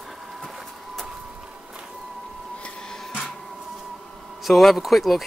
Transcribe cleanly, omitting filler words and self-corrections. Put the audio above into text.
So we'll have a quick look